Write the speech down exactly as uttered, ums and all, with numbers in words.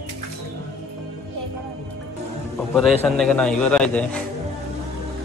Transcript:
Operation එක නම් ඉවරයි දැන්.